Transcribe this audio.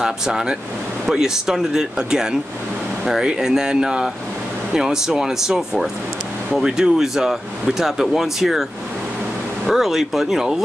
Hops on it, but you stunted it again, all right, and then you know, and so on and so forth. What we do is we top it once here early, but you know, a